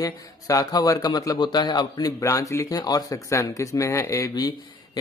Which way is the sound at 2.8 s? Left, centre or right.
Left.